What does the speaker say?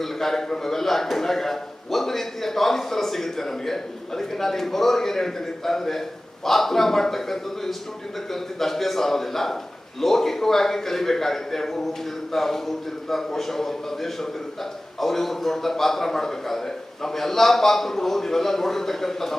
ಕಾರ್ಯಕ್ರಮ ಇವೆಲ್ಲ ಹಾಕೊಂಡಾಗ ಒಂದು ರೀತಿಯ ಟಾನಿಕ್ ತರ ಸಿಗುತ್ತೆ ನಮಗೆ. ಅದಕ್ಕೆ ನಾನು ಇಲ್ಲಿ ಬರೋರಿಗೆ ಏನ್ ಹೇಳ್ತೀನಿ ಅಂತ ಅಂದ್ರೆ, ಪಾತ್ರ ಮಾಡ್ತಕ್ಕಂಥದ್ದು ಇನ್ಸ್ಟಿಟ್ಯೂಟ್ ಇಂದ ಕಲ್ತಿದ್ದು ಅಷ್ಟೇ ಸಾಲೋದಿಲ್ಲ, ಲೌಕಿಕವಾಗಿ ಕಲಿಬೇಕಾಗುತ್ತೆ. ಊರು ಊರು ತಿರುಗ್ತಾ, ಊರು ತಿರುಗ್ತಾ, ಕೋಶ ಓದ್ತಾ, ದೇಶ ತಿರುಗ್ತಾ, ಅವ್ರ ಇವ್ರು ನೋಡ್ತಾ ಪಾತ್ರ ಮಾಡ್ಬೇಕಾದ್ರೆ ನಮ್ಮ ಎಲ್ಲಾ ಪಾತ್ರಗಳು ನೀವೆಲ್ಲ ನೋಡಿರ್ತಕ್ಕಂಥ.